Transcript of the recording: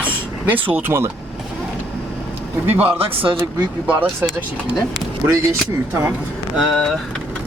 Ve soğutmalı. Bir bardak sığacak, büyük bir bardak sığacak şekilde. Buraya geçtim mi? Tamam.